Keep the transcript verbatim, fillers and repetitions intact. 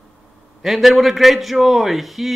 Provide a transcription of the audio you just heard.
And then what a great joy! He